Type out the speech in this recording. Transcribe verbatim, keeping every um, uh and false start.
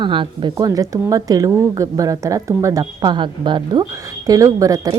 ಹಾಕಬೇಕು. ಅಂದರೆ ತುಂಬ ತೆಳುಗೆ ಬರೋ ಥರ, ತುಂಬ ದಪ್ಪ ಹಾಕಬಾರ್ದು, ತೆಳುಗೆ ಬರೋ ಥರ.